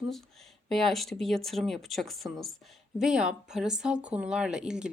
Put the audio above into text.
Veya işte bir yatırım yapacaksınız veya parasal konularla ilgili.